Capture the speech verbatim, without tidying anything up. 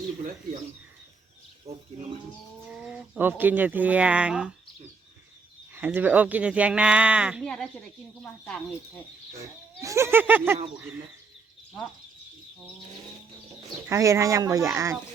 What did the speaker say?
อยู่แล้วเตียง อบกินมัน อบกินอยู่เทียง จะไปอบกินอยู่เทียงนา เมียได้จะได้กินเข้ามาต่างเหตุแท้ มีเฮาบ่กินนะ เนาะ เขาเห็นเขายังบ่อยาก